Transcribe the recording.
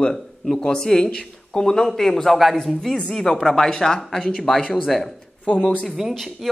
No quociente, como não temos algarismo visível para baixar, a gente baixa o zero. Formou-se 20 e